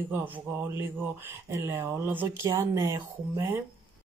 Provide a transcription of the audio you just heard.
Λίγο αυγό, λίγο ελαιόλαδο και αν έχουμε.